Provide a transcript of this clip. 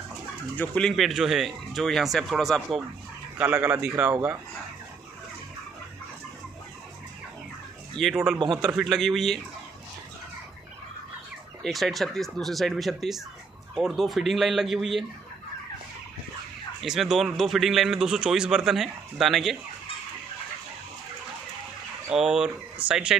जो cooling paid जो है, जो यहाँ से आप थोड़ा सा आपको काला काला दिख रहा होगा, ये टोटल 72 फीट लगी हुई है। एक साइड 36, दूसरी साइड भी 36, और दो फीडिंग लाइन लगी हुई है। इसमें दो फीडिंग लाइन में 224 बर्तन हैं दाने के, और साइड साइड।